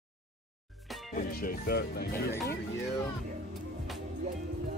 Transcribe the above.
Appreciate that. Thank you. For you.